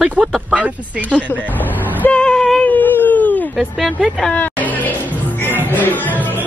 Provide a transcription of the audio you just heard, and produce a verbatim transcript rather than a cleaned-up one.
Like, what the fuck? Manifestation day. Yay! Wristband pickup.